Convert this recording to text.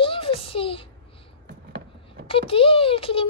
Quem é você? Cadê aquele